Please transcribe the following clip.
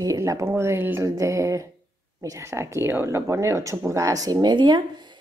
La pongo mirad, aquí os lo pone 8 pulgadas y media.